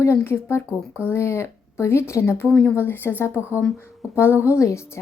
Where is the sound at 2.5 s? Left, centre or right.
Left.